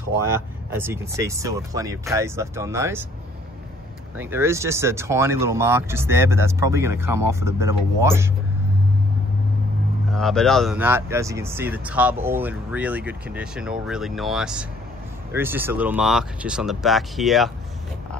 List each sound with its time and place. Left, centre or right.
0.2 s speech: centre
4.2 s speech: centre
10.1 s speech: centre